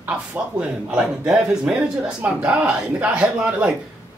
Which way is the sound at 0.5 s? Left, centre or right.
Centre.